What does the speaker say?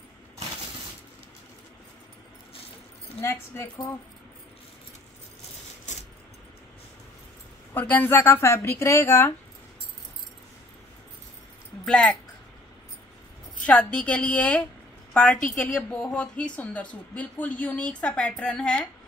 Next देखो, organza का fabric रहेगा, ब्लैक, शादी के लिए, पार्टी के लिए बहुत ही सुंदर सूट, बिल्कुल यूनिक सा पैटर्न है।